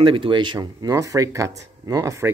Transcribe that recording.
The habituation, no afraid cat, no afraid.